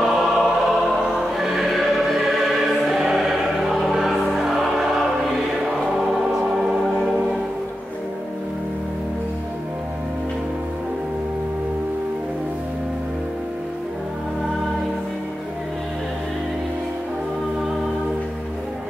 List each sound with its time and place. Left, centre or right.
0.0 s music: centre
1.4 s choir: centre
6.5 s music: centre